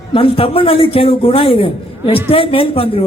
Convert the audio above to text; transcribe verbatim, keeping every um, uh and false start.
ನನ್ನ ತಮ್ಮನಲ್ಲಿ ಕೆಲವು ಗುಣ ಇದೆ, ಎಷ್ಟೇ ಮೇಲ್ ಬಂದ್ರು.